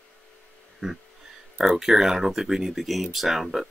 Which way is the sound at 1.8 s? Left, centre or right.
Centre.